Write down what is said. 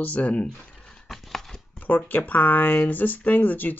and porcupines, just things that you'd